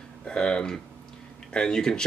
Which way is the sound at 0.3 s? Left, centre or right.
Centre.